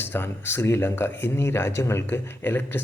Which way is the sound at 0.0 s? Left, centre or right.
Left.